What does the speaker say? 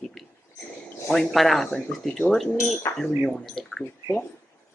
Ho imparato in questi giorni l'unione del gruppo.